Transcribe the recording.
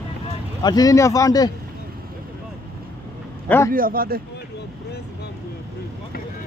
Ati nini afande? Eh? Afande.